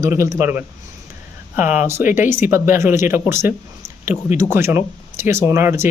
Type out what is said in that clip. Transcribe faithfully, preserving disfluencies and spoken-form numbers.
ধরে ফেলতে পারবেন। সো এটাই সিফাত ভাই আসলে যেটা করছে, এটা খুবই দুঃখজনক, ঠিক আছে। ওনার যে।